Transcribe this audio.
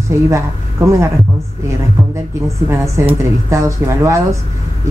Cómo iban a responder quienes iban a ser entrevistados y evaluados. Y